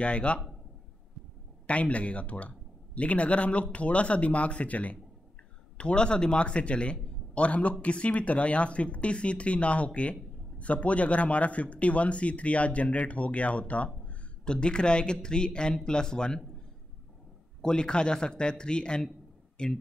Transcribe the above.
जाएगा, टाइम लगेगा थोड़ा। लेकिन अगर हम लोग थोड़ा सा दिमाग से चलें, थोड़ा सा दिमाग से चलें और हम लोग किसी भी तरह यहाँ 50 C3 ना होके सपोज अगर हमारा 51 C3 आज जनरेट हो गया होता तो दिख रहा है कि 3n + 1 को लिखा जा सकता है 3n।